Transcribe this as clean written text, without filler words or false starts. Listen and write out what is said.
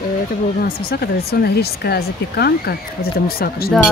Это была у нас мусака, традиционная греческая запеканка. Вот это мусака, что Да.